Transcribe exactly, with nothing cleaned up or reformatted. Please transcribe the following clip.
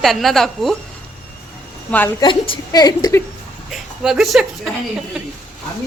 त्यांना दाखवू मालकांची एंट्री बघू शकता. आम्ही.